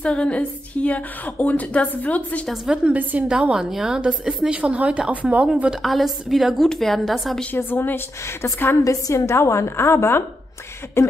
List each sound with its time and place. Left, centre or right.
0.0 s a woman's voice: centre
2.5 s a woman's voice: centre
2.8 s a woman's voice: right
3.3 s a woman's voice: centre
5.8 s a woman's voice: centre
7.5 s a woman's voice: left
8.8 s a woman's voice: left